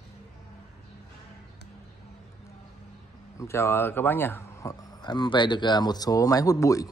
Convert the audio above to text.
Chào các bác nha. Em về được một số máy hút bụi.